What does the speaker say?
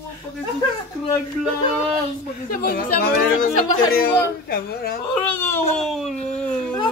Paki-subscribe lang. Sa bahay mo. Parang awa mo na.